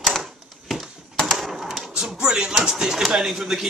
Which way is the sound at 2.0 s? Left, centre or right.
Centre.